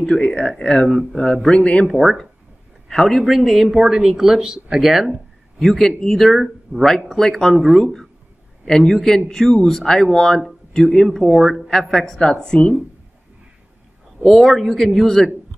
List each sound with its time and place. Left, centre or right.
0.0 s speech: centre
1.9 s a man's voice: centre
5.6 s a man's voice: centre
7.1 s speech: centre
8.6 s a man's voice: centre
14.2 s a man's voice: centre